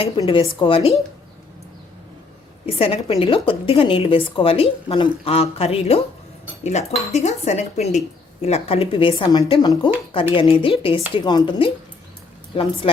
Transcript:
శనగపిండి వేసుకోవాలి. ఈ శనగపిండిలో కొద్దిగా నీళ్ళు వేసుకోవాలి. మనం ఆ కర్రీలో ఇలా కొద్దిగా శనగపిండి ఇలా కలిపి వేసామంటే మనకు కర్రీ అనేది టేస్టీగా ఉంటుంది. లమ్స్.